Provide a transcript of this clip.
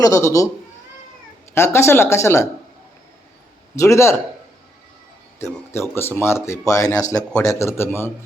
बोलत होता तू? हा, कशाला कशाला जोडीदार? ते बघ, ते बघ कसं मारते पायाने, असल्या खोड्या करतं मग.